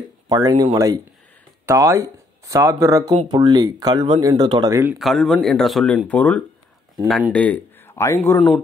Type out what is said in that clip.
பழனிமலை. தாய் சாப்பிறக்கும் புள்ளி கல்வன் என்ற தொடரில் கல்வன் என்ற சொல்லின் பொருள் நண்டு. ஐங்குறு.